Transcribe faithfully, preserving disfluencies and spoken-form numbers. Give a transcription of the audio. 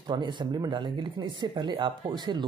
पुरानी असेंबली में डालेंगे, लेकिन इससे पहले आपको इसे।